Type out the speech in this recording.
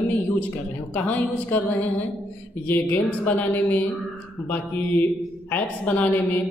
में यूज कर रहे हैं। कहाँ यूज कर रहे हैं? ये गेम्स बनाने में, बाकी ऐप्स बनाने में।